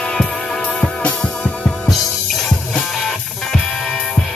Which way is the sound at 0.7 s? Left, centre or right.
Left.